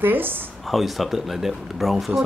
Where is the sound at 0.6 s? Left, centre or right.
Centre.